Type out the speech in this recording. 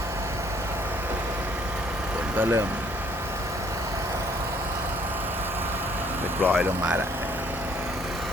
ฝนก็เริ่ม ปล่อยลงมาแล้ว